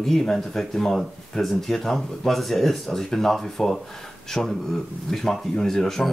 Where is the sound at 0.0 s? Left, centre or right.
Centre.